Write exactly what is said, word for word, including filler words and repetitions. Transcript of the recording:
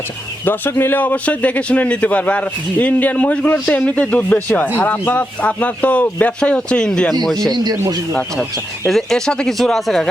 দর্শক নিলে অবশ্যই দেখে শুনে নিতে পারবে। আর ইন্ডিয়ান মহিষগুলোর তো এমনিতেই দুধ বেশি হয়, আর আপনারা আপনার তো ব্যবসাই হচ্ছে ইন্ডিয়ান মহিষের। ইন্ডিয়ান মহিষ। আচ্ছা আচ্ছা, এই যে এর সাথে কি জোড়া আছে কাকা?